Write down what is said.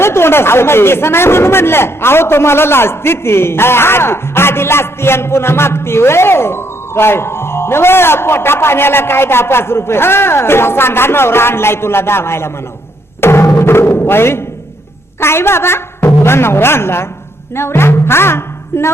तोंड असतं ते. अहो, मग दिसं नाही म्हणून म्हणलं. अहो, तुम्हाला लाजती ती. आधी लाजती आणि पुन्हा मागती होय. काय? नव पोटा पाण्याला काय 10-5 रुपये. हा. तिला सांगा नवरा आणलाय तुला दावायला म्हणाव. बाई. काय बाबा? तुला नवरा आणला. नवरा? हा.